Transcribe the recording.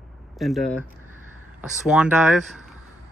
And a swan dive.